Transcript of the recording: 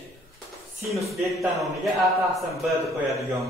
Sinus beta o'rniga a taqsim b deb qo'yadigan.